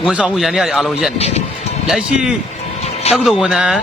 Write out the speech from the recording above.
ဝန်ဆောင်မှုယန္တရားတွေအားလုံးရပ်နေတယ်။လက်ရှိတက္ကသိုလ်ဝန်ထမ်း။